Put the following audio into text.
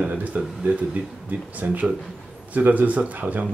This the deep central，这个就是好像。